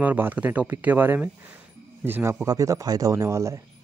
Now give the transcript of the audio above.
और बात करते हैं टॉपिक के बारे में जिसमें आपको काफ़ी ज़्यादा फायदा होने वाला है।